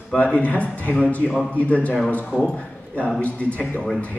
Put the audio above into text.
But it has technology of either gyroscope, which detect the orientation.